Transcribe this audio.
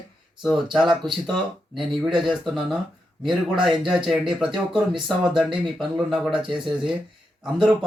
So చాలా ఖుషితో నేను ఈ వీడియో చేస్తున్నాను. మీరు కూడా ఎంజాయ్ చేయండి. ప్రతి ఒక్కరూ మిస్ అవ్వద్దండి. మీ పనులున్నా కూడా చేసేసి అందరూ.